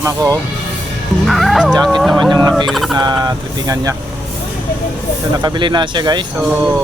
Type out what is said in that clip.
Ako, jacket naman yung napili na tripingan niya. So nakabili na siya, guys. So